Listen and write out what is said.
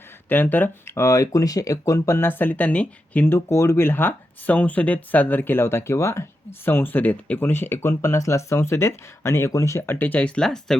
त्यानंतर 1949 साली त्यांनी हिंदू कोड बिल हा संसदेत सादर केला होता किंवा संसदेत 1949ला संसदेत आणि 1948ला.